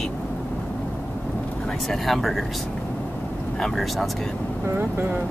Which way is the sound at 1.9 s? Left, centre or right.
Centre.